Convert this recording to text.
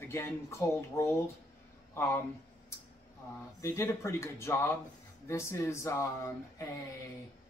Again, cold rolled. They did a pretty good job. This is a